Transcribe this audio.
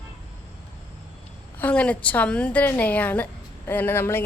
അങ്ങനെ ചന്ദ്രനെയാണ് അങ്ങനെ നമ്മൾ.